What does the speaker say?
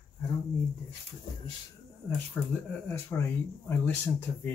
I don't need this for this. That's what I listen to videos.